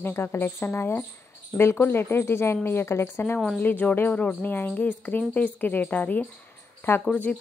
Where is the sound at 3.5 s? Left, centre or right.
Left.